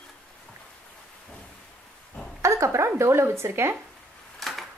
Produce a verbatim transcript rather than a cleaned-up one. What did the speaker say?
அதுக்கப்புறம் டோலோ வச்சுருக்கேன்.